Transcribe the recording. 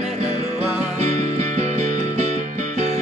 Ruang.